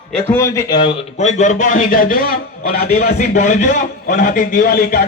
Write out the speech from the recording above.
એખું કોઈ ગરબો અહીં જાજો અને આદિવાસી ભણજો અને હાથી દિવાળી.